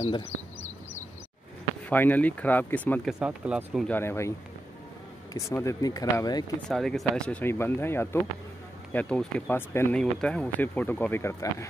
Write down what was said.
अंदर। फाइनली ख़राब किस्मत के साथ क्लासरूम जा रहे हैं भाई। किस्मत इतनी ख़राब है कि सारे के सारे स्टेशनरी बंद हैं, या तो उसके पास पेन नहीं होता है, वो सिर्फ फ़ोटोकॉपी करता है।